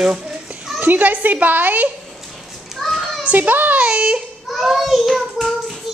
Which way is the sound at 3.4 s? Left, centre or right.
Right.